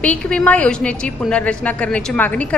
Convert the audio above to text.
पीक विमा योजनेची पुनर्रचना करण्याची मागणी.